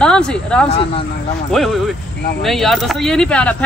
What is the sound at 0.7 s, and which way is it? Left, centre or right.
Speech, left.